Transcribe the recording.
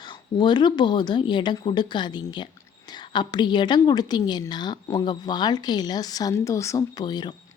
ஒருபோதும் இடம் கொடுக்காதீங்க. அப்படி இடம் கொடுத்தீங்கன்னா உங்கள் வாழ்க்கையில் சந்தோஷம் போயிடும்.